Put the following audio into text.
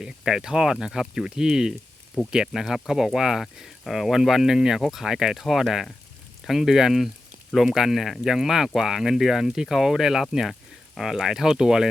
ไก่ทอดนะครับอยู่ที่ภูเก็ตนะครับเขาบอกว่า วันวันหนึ่งเนี่ยเขาขายไก่ทอดอ่ะทั้งเดือนรวมกันเนี่ยยังมากกว่าเงินเดือนที่เขาได้รับเนี่ยหลายเท่าตัวเลย